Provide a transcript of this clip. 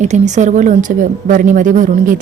इथे मी सर्व लोणचं बरणीमध्ये भरून घेतले.